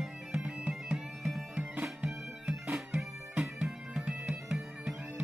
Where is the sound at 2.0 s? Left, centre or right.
Centre.